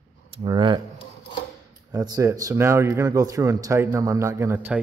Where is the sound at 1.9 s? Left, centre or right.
Centre.